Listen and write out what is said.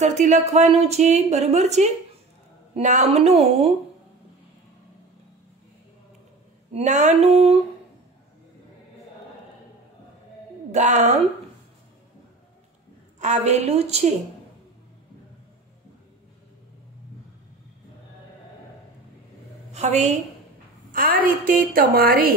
અક્ષરથી લખવાનું છે, બરોબર છે? નામનું નાનું ગામ આવેલું છે. હવે આ રીતે તમારે.